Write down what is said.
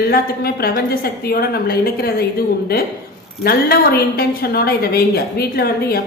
எல்லாத்துக்குமே பிரபஞ்ச சக்தியோடு நம்மளை இணைக்கிறத இது உண்டு. நல்ல ஒரு இன்டென்ஷனோட இதை வைங்க. வீட்டில் வந்து.